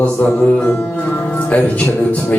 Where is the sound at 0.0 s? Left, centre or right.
Left.